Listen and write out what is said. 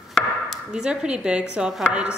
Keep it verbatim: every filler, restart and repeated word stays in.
These are pretty big, so I'll probably just